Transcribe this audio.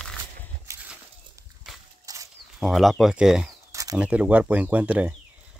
Ojalá pues que en este lugar pues encuentre.